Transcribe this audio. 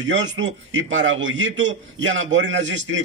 γιος του, η παραγωγή του, για να μπορεί να ζήσει την